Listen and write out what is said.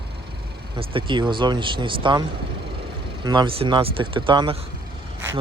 Ось такий його зовнішній стан на 18 титанах.